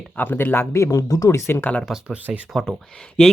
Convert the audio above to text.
আপনাদের লাগবে এবং দুটো recent colour passport size photo. এই।